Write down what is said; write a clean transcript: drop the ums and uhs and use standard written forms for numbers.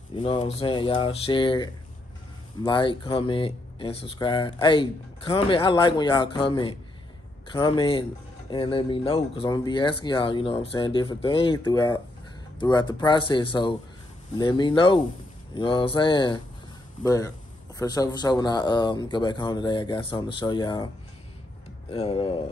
You know what I'm saying? Y'all share it, like, comment, and subscribe. Hey, comment. I like when y'all comment. Comment and let me know, because I'm going to be asking y'all, you know what I'm saying, different things throughout the process. So let me know. You know what I'm saying? But for sure, when I go back home today, I got something to show y'all.